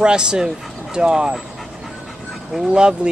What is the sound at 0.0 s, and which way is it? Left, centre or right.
Speech, centre.